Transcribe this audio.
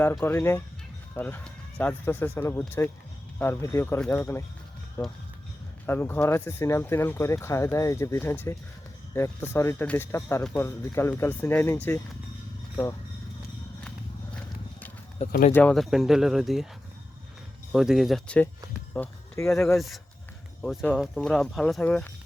আর করি নাই, আর চার্জ তো শেষ হলো বুঝছোই, আর ভিডিও করা যাবে না। তো আমি ঘর আছে, স্নান তিনান করে খাওয়া দাওয়া এই যে বেরিয়েছি। এক তো শরীরটা ডিস্টার্ব, তারপর বিকাল বিকাল সিনাই নিয়েছি। তো এখন এই যে আমাদের প্যান্ডেলের ওইদিকে যাচ্ছে। তো ঠিক আছে গাইস, অবশ্য তোমরা ভালো থাকবে।